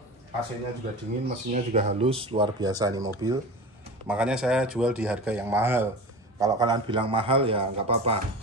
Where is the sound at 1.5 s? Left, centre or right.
Centre.